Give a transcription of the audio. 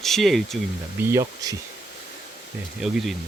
취의 일종입니다. 미역취. 네, 여기도 있네.